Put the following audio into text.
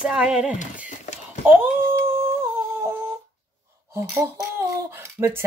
Oh, ho, ho, ho.